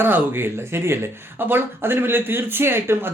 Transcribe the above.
തയ്യാറാവുകയില്ല, ശരിയല്ലേ? അപ്പോൾ അതിന് പിന്നിൽ തീർച്ചയായിട്ടും.